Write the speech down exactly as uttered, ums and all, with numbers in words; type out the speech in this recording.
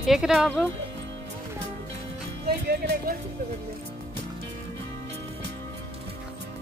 के करे बाबू?